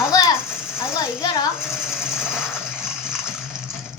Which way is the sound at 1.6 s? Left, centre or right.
Centre.